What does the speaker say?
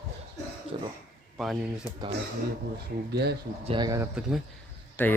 चलो पानी में सब काम किए, पूरा सूख गया है, सूख जाएगा तब तक मैं।